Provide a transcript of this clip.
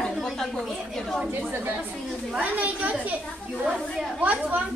Вот такой вот. Вы найдете, вот вам.